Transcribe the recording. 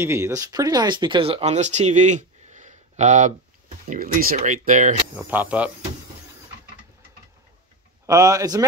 That's pretty nice because on this TV, you release it right there, it'll pop up. It's a